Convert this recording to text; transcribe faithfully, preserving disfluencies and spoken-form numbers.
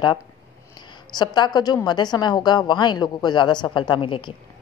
आप। सप्ताह का जो मध्य समय होगा वहाँ इन लोगों को ज़्यादा सफलता मिलेगी।